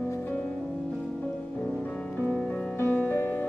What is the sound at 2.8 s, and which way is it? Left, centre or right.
Music, left.